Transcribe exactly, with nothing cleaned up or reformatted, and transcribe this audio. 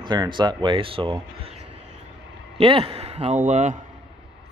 Clearance that way. So yeah, I'll uh,